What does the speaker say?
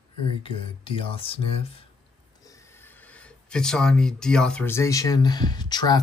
Very good. Deauth sniff. If it saw any deauthorization, traffic.